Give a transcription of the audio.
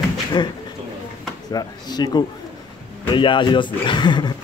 是啊，西固，别压下去就死了。